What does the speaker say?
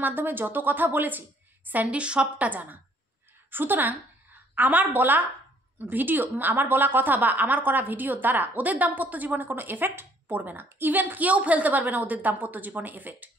মাধ্যমে যত কথা বলেছি স্যান্ডির সবটা জানা। সুতরাং আমার বলা ভিডিও, আমার বলা কথা বা আমার করা ভিডিওর দ্বারা ওদের দাম্পত্য জীবনে কোনো এফেক্ট পড়বে না। ইভেন কেউ ফেলতে পারবে না ওদের দাম্পত্য জীবনে এফেক্ট।